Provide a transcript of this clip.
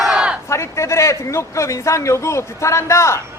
사립대들의 등록금 인상 요구 규탄한다.